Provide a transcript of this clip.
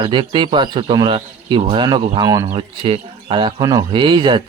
আর দেখতেই পাচ্ছ তোমরা কি ভয়ানক ভাঙন হচ্ছে, আর এখনও হয়েই যাচ্ছে।